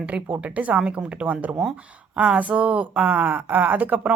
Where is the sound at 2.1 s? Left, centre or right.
Centre.